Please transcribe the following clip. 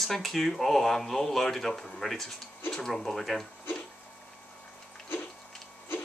Thank you. Oh, I'm all loaded up and ready to rumble again.